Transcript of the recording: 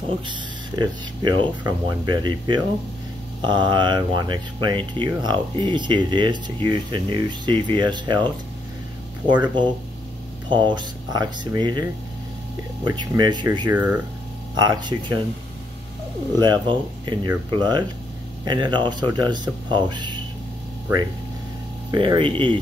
Folks, it's Bill from One Betty Bill. I want to explain to you how easy it is to use the new CVS Health portable pulse oximeter, which measures your oxygen level in your blood, and it also does the pulse rate. Very easy.